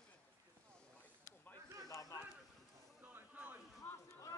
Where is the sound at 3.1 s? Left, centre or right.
Right.